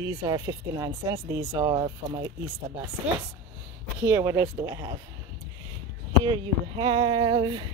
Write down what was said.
These are 59 cents. These are for my Easter baskets. Here, what else do I have? Here you have